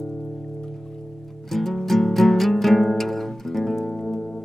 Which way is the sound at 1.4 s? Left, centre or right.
Centre.